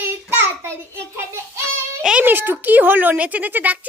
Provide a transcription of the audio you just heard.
তাড়াতাড়ি এখানে। এই মিষ্টু, কি হলো? নেচে নেচে ডাকছিস?